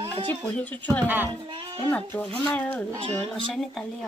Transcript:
Chỉ bù hết chút chút. Peb mam tuav phab maij, lub tsev los saib nej tas li os.